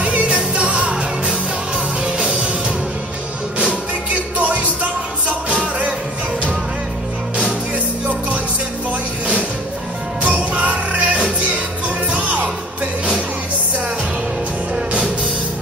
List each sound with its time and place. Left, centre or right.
0.0 s music: right
4.4 s music: right
10.2 s music: right